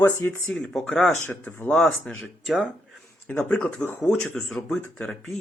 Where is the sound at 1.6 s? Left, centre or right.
Centre.